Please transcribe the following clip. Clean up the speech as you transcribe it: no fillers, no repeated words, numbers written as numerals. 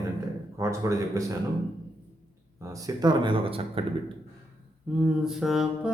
అంటే కార్డ్స్ కూడా చెప్పేశాను. సితార్ మీద ఒక చక్కటి బిట్. స.